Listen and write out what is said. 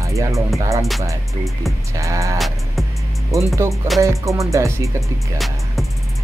Lontaran Batu Pijar. Untuk rekomendasi ketiga.